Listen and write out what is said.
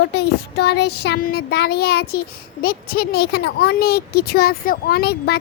স্টোরের সামনে দাঁড়িয়ে আছি। দেখছেন এখানে অনেক কিছু আছে, অনেক।